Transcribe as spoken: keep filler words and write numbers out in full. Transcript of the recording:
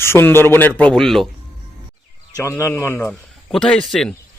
সুন্দরবনের প্রফুল্ল। চন্দন মণ্ডল। কোথায় এসছেন?